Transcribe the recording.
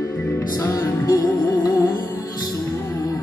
珊瑚树。